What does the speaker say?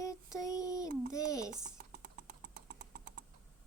Ти десь.